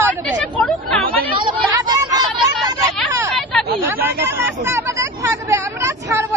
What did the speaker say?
করুক না, আমাদের রাস্তা আমাদের থাকবে, আমরা ছাড়বো।